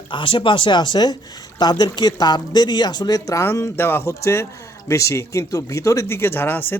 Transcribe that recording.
আশেপাশে আসে তাদেরকে তাদেরই আসলে ত্রাণ দেওয়া হচ্ছে বেশি, কিন্তু ভিতরের দিকে যারা আছে।